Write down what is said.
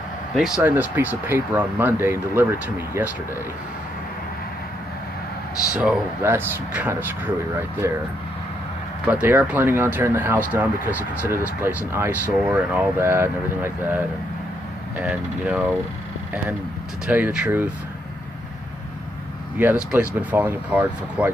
They signed this piece of paper on Monday and delivered it to me yesterday. So that's kind of screwy right there. But they are planning on tearing the house down because they consider this place an eyesore and all that and everything like that. And you know, and to tell you the truth, yeah, this place has been falling apart for quite